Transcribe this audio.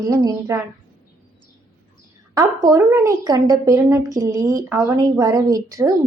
நின்றான். அப்பொருணனைக் கண்ட பெருநற்கிள்ளி அவனை வரவேற்று.